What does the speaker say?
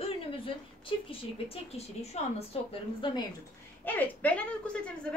Ürünümüzün çift kişilik ve tek kişiliği şu anda stoklarımızda mevcut. Evet, Belen uyku setimizi.